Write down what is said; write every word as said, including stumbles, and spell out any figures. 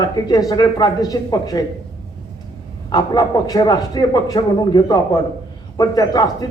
बाकीचे हे सगळे प्रादेशिक पक्ष आहेत. आपला पक्ष राष्ट्रीय पक्ष म्हणून घेतो आपण, पण त्याचं अस्तित्व.